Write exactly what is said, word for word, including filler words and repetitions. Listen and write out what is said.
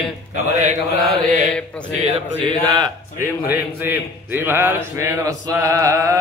కమలే కమలాలయే ప్రసీద ప్రసీద శ్రీం హ్రీం శ్రీం శ్రీ మహాలక్ష్మీ నమః స్వాహా.